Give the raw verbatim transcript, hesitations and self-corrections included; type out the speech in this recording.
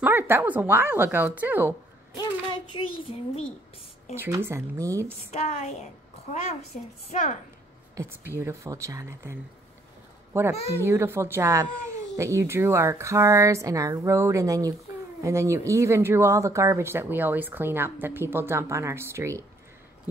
Smart. That was a while ago, too. And my trees and leaves. And trees and leaves. Sky and clouds and sun. It's beautiful, Jonathan. What a beautiful job that you drew our cars and our road, and then you and then you even drew all the garbage that we always clean up that people dump on our street.